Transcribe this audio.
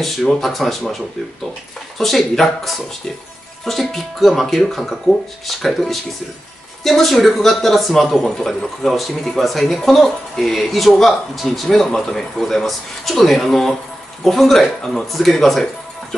習をたくさんしましょうということ。そしてリラックスをして、そしてピックが負ける感覚をしっかりと意識する。で、もし余力があったらスマートフォンとかで録画をしてみてくださいね。この、以上が1日目のまとめでございます。ちょっとね、5分ぐらい続けてください。